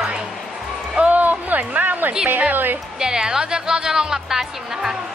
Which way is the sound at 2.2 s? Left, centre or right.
Right.